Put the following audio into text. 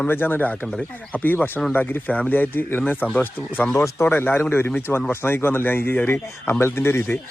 വെജാണ് ഇവിടെ ആക്കേണ്ടത്. അപ്പോൾ ഈ ഭക്ഷണം ഉണ്ടാക്കിയിട്ട് ഫാമിലി ആയിട്ട് ഇരുന്ന് സന്തോഷത്തോടെ എല്ലാവരും കൂടി ഒരുമിച്ച് വന്ന് ഭക്ഷണം കഴിക്കുക, ഈ ഒരു അമ്പലത്തിന്റെ ഒരു ഇത്.